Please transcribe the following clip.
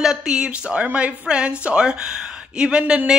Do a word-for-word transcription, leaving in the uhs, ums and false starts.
Relatives or my friends or even the